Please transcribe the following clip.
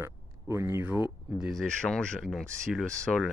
Au niveau des échanges, donc si le sol